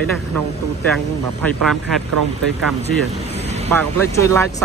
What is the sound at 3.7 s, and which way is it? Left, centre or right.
Speech, centre.